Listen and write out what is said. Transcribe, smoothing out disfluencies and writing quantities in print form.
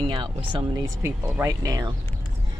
Out with some of these people right now.